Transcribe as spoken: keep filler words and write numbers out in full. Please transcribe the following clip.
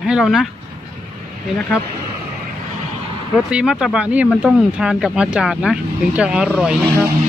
ให้เรานะ นี่นะครับ โรตีมัตตบะนี่มันต้องทานกับอาจารย์นะถึงจะอร่อยนะครับ